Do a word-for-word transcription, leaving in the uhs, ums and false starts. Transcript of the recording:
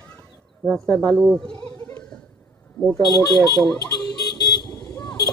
রাস্তায় বালু মোটামুটি এখন।